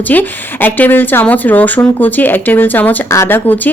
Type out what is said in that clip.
কুচি, 1 টেবিল চামচ রসুন কুচি, 1 টেবিল চামচ আদা কুচি।